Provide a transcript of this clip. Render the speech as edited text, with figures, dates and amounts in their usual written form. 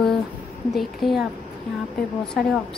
देख रहे हैं आप यहाँ पे बहुत सारे ऑप्शन।